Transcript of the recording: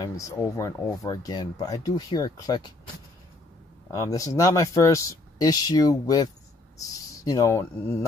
Over and over again, but I do hear a click. This is not my first issue with, you know,